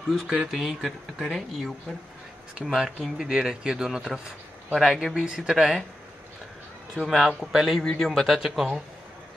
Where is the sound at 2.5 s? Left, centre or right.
Centre.